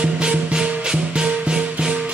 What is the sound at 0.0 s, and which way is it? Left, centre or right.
Music, centre.